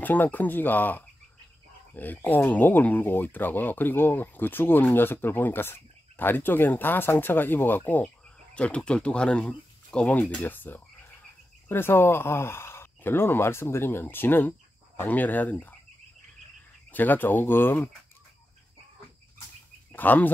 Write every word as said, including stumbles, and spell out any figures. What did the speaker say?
엄청난 큰 쥐가 꼭 목을 물고 있더라고요. 그리고 그 죽은 녀석들 보니까 다리 쪽에는 다 상처가 입어갖고 쩔뚝쩔뚝 하는 꺼벙이들이었어요. 그래서 아, 결론을 말씀드리면 쥐는 박멸해야 된다. 제가 조금 감성